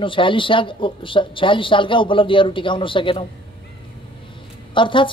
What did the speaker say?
46 सालका उपलब्धिहरू टिकाउन सकेनौँ। अर्थात्।